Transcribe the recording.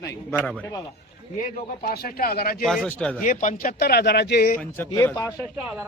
नाही. बराबर. हे बघा, हे दोघं 65,000चे. 65,000. हे 75,000चे. हे 75,000. 65,000.